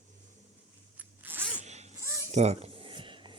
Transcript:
Так.